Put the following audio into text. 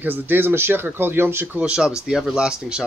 Because the days of Mashiach are called Yom Shekulo Shabbos, the everlasting Shabbos.